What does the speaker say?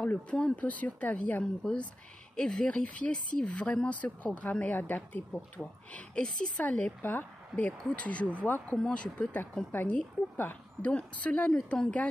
Le point un peu sur ta vie amoureuse et vérifier si vraiment ce programme est adapté pour toi. Et si ça l'est pas, ben écoute, je vois comment je peux t'accompagner ou pas. Donc, cela ne t'engage